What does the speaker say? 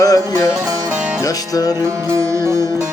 Ya, yaşlarım.